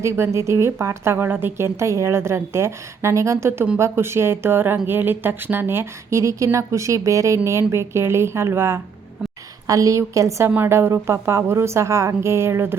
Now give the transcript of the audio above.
ಬಂದಿದ್ದೀವಿ ಪಾಟ್ ತಗೊಳ್ಳೋದಕ್ಕೆ ಅಂತ ಹೇಳಿದ್ರಂತೆ. ನನಗಂತೂ ತುಂಬ ಖುಷಿ ಆಯಿತು ಅವ್ರು ಹಂಗೆ ಹೇಳಿದ ತಕ್ಷಣವೇ. ಇದಕ್ಕಿನ್ನ ಖುಷಿ ಬೇರೆ ಇನ್ನೇನು ಬೇಕು ಹೇಳಿ ಅಲ್ವಾ? ಅಲ್ಲಿ ಕೆಲಸ ಮಾಡೋರು ಪಾಪ ಅವರು ಸಹ ಹಂಗೆ ಹೇಳಿದ್ರು.